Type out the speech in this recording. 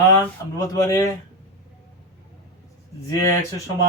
আমরা বলতে পারি জি এক্স সমান।